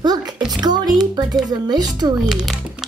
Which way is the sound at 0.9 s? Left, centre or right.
Right.